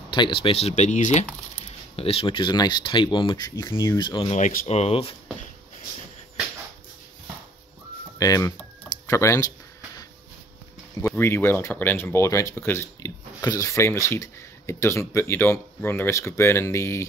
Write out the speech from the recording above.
Tighter space is a bit easier. Like this, which is a nice tight one, which you can use on the likes of track rod ends. Work really well on track rod ends and ball joints because it's a flameless heat. It doesn't, but you don't run the risk of burning the